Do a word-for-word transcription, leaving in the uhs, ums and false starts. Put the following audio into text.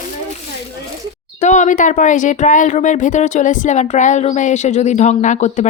তো আমি তারপর এই যে ট্রায়াল রুমের ভেতরে চলে এসেছিলাম, আর ট্রায়াল রুমে এসে যদি ঢং না করতে পারি।